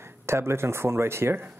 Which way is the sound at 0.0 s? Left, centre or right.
Right.